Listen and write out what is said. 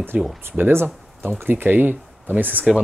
Entre outros, beleza? Então clique aí, também se inscreva.